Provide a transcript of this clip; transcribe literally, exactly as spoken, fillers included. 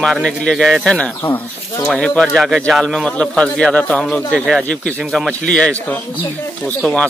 मारने के लिए गए थे ना, हाँ। तो वहीं पर जाकर जाल में मतलब फंस गया था। तो हम लोग देखे अजीब किस्म का मछली है इसको, तो उसको वहाँ।